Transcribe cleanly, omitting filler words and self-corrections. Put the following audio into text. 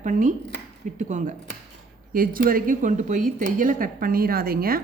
பண்ணி விட்டுக்கோங்க. எட்ஜ் வரைக்கும் கொண்டு போய் தையலை கட் பண்ணிடாதீங்க.